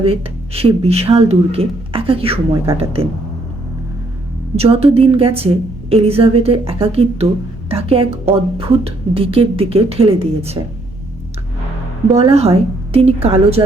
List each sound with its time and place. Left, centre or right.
0.0 s speech: centre
4.5 s speech: centre
12.1 s speech: centre